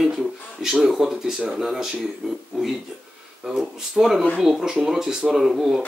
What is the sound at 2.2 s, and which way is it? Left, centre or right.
Speech, right.